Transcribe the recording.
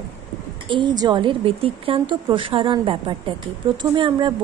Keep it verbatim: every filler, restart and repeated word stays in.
এই জলের ব্যতিক্রান্ত প্রসারণ ব্যাপারটাকে। প্রথমে আমরা।